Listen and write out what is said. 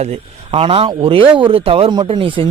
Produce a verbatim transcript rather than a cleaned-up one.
ஆனால் ஒரே ஒரு தவறு மட்டும் நீ செஞ்ச.